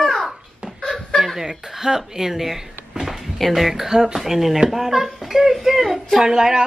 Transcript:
And their cup in there. And their cups and in their bottle. Turn the light off.